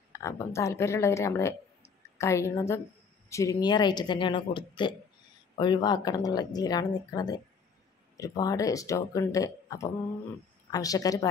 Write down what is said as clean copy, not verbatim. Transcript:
അപ്പം താല്പര്യമുള്ളവർ നമ്മൾ കഴിയുന്നതും ചുരുങ്ങിയ റേറ്റിൽ തന്നെയാണ് കൊടുത്ത് ഒഴിവാക്കണം എന്നുള്ള ഇതിലാണ് നിൽക്കുന്നത്. ഒരുപാട് സ്റ്റോക്കുണ്ട്. അപ്പം ആവശ്യക്കാർ.